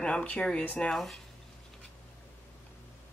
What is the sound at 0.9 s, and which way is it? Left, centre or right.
Speech, centre.